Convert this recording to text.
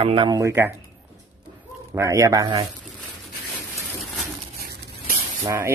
150k. Mã E32. Mã.